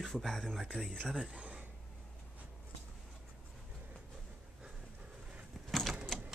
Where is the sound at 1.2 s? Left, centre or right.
Centre.